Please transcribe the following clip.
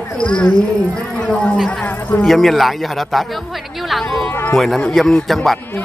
Yiem mienh laangz yiem haaix ndau daaih? Hueix Nam yiem จังหวัด